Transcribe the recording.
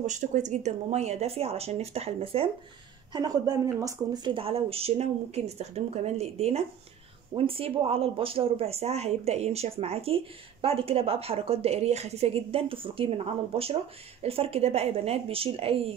بشرتك كويس جدا بميه دافيه علشان نفتح المسام. هناخد بقى من الماسك ونفرد على وشنا، وممكن نستخدمه كمان لايدينا، ونسيبه على البشرة ربع ساعة، هيبدأ ينشف معاكي. بعد كده بقى بحركات دائرية خفيفة جدا تفركيه من على البشرة. الفرك ده بقى يا بنات بيشيل اي.